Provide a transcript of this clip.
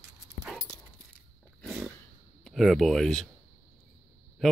There, boys.